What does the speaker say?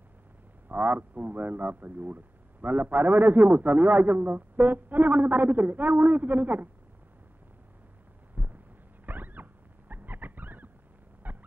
ആർക്കും വേണ്ടാത്ത ജൂഡ്. നല്ല പരമരസ്യം പുസ്തകം. നീ വായിച്ചിട്ടുണ്ടോ? എന്നെ കൊണ്ടൊന്ന് പറയിപ്പിക്കരുത്. വേഗം ഊണ് വെച്ചിട്ട് എണീറ്റാട്ടെ.